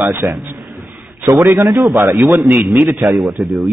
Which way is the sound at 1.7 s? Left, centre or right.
Centre.